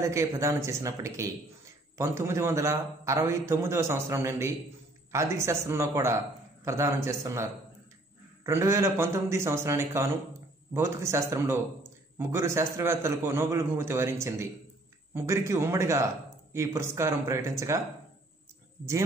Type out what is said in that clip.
ప్రదానం చేసినప్పటికీ 1969వ సంవత్సరం నుండి ఆర్థిక శాస్త్రంలో కూడా ప్రదానం చేస్తున్నారు. 2019 సంవత్సరానికి కాను భౌతిక శాస్త్రంలో ముగ్గురు శాస్త్రవేత్తలకు నోబెల్ బహుమతి వరించింది. ముగ్గురికి ఉమ్మడిగా ఈ పురస్కారం ప్రకటించగా.